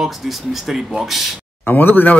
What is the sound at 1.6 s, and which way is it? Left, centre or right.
Speech, left.